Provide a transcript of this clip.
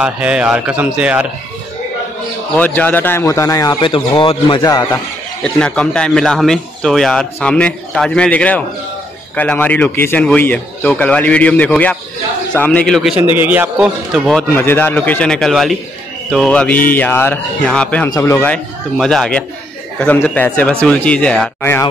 है यार, कसम से यार बहुत ज़्यादा टाइम होता ना यहाँ पे तो बहुत मज़ा आता, इतना कम टाइम मिला हमें। तो यार सामने ताजमहल दिख रहे हो, कल हमारी लोकेशन वही है, तो कल वाली वीडियो में देखोगे आप, सामने की लोकेशन दिखेगी आपको, तो बहुत मज़ेदार लोकेशन है कल वाली। तो अभी यार यहाँ पे हम सब लोग आए तो मज़ा आ गया कसम से, पैसे वसूल चीज़ है यार। यहाँ।